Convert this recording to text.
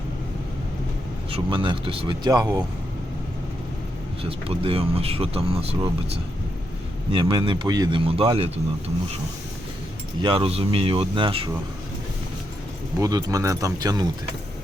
Щоб мене хтось витягував. Зараз подивимось, що там у нас робиться. Ні, ми не поїдемо далі туди, тому що я розумію одне, що будуть мене там тягнути.